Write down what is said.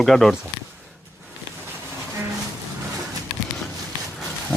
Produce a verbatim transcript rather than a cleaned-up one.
Polka dots.